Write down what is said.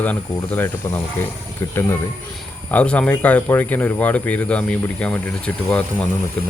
അതാണ് കൂടുതലായിട്ടിപ്പോൾ നമുക്ക് കിട്ടുന്നത്. ആ ഒരു സമയമൊക്കെ ആയപ്പോഴേക്കും ഒരുപാട് പേര് ഇതാ മീൻ പിടിക്കാൻ വേണ്ടിയിട്ട് ചുറ്റുഭാഗത്തും വന്ന് നിൽക്കുന്നുണ്ട്.